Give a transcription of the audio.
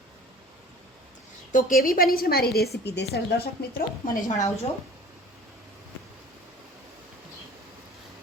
તો કેવી બની છે મારી રેસીપી દર્શક મિત્રો, મને જણાવજો.